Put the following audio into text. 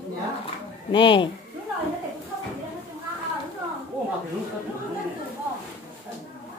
Nè.